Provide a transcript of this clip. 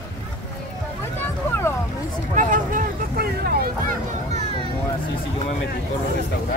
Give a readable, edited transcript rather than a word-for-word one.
Uite acolo, mi se pare. ¿Cómo así si yo me metí por los restaurantes?